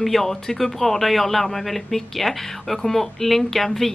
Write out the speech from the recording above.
Jag tycker är bra, där jag lär mig väldigt mycket. Och jag kommer länka en video.